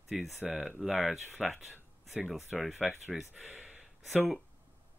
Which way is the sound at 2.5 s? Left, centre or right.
Centre.